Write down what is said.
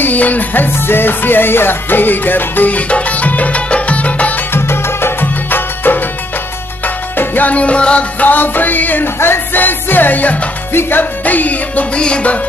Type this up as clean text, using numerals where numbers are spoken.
نحس سياح في كبدي، يعني مرض خافي نحس سياح في كبدي، طبيبة.